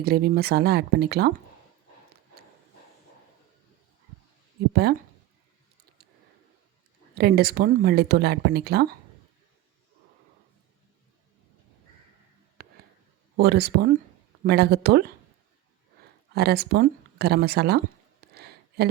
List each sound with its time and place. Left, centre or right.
0.0 s speech: right
4.7 s speech: right
7.2 s speech: right
12.6 s a sound: right
13.3 s speech: right
16.3 s speech: right
18.3 s a sound: right